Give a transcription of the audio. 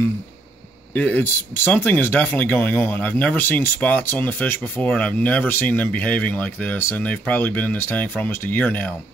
It's something is definitely going on. I've never seen spots on the fish before, and I've never seen them behaving like this, and they've probably been in this tank for almost a year now.